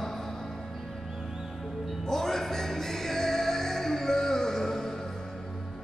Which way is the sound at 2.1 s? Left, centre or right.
Centre.